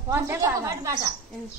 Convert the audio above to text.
Phone देखो। बैठ बैठा।